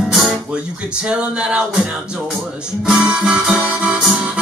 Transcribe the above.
Well, you could tell him that I went outdoors.